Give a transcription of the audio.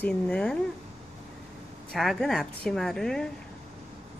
수 있는 작은 앞치마를.